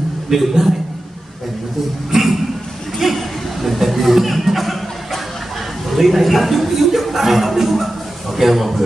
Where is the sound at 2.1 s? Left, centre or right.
Centre.